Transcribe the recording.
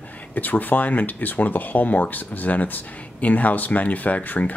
Its refinement is one of the hallmarks of Zenith's in-house manufacturing.